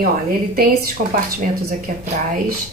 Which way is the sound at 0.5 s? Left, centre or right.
Right.